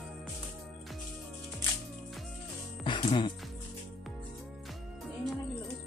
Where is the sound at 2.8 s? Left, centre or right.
Left.